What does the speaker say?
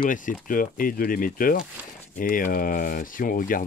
Récepteur et de l'émetteur. Et si on regarde